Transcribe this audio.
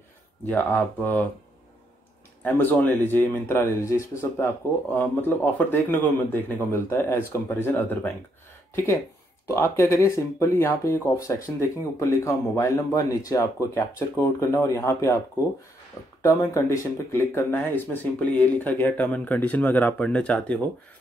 या आप अमेज़न ले लीजिए, मिंत्रा ले लीजिए, इस पर सब पे आपको मतलब ऑफर देखने को मिलता है as comparison other bank, ठीक है। तो आप क्या करिए, सिंपली यहाँ पे एक ऑफ सेक्शन देखेंगे, ऊपर लिखा हुआ मोबाइल नंबर, नीचे आपको कैप्चर कोड करना है और यहाँ पे आपको term and condition पे क्लिक करना है। इसमें सिंपली ये लिखा गया है term and condition में, अगर आप पढ़ना चाहते हो।